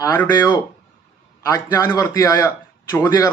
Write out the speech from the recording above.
ആരുടെയോ ആജ്ഞാനുവർത്തിയായ ചോദ്യകർത്താവാണ്.